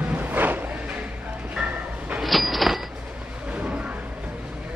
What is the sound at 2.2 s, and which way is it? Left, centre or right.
Train, centre.